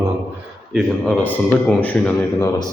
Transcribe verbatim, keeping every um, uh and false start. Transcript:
Evin arasında, qonşu ilə evin arasında.